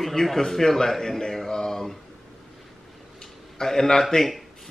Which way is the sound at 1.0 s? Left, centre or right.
Centre.